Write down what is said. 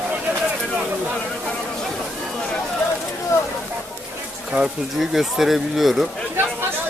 Karpuzcuyu gösterebiliyorum.